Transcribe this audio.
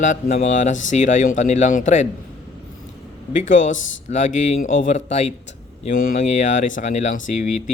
Na mga nasisira yung kanilang thread because laging over tight yung nangyayari sa kanilang CVT.